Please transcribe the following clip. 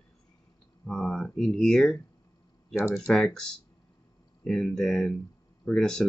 In here, JavaFX, and then we're gonna select.